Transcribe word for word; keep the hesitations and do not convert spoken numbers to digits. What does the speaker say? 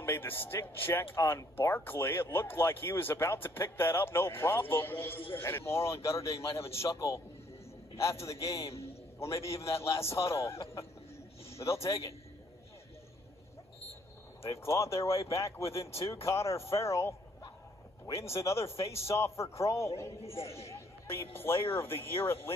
Made the stick check on Barkley. It looked like he was about to pick that up, no problem. And it Morrow and Guterding might have a chuckle after the game, or maybe even that last huddle. But they'll take it. They've clawed their way back within two. Connor Farrell wins another face-off for Chrome. Player of the year at